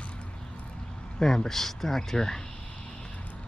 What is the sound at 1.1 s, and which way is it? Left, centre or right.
Speech, centre.